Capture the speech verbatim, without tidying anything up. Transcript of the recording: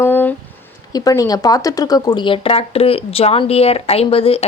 இப்போ நீங்கள் பார்த்துட்ருக்கக்கூடிய tractor John Deere ஐம்பது.